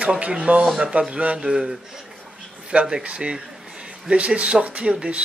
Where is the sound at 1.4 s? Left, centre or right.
Centre.